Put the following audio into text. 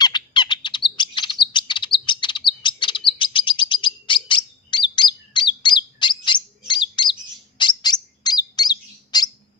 (no speech)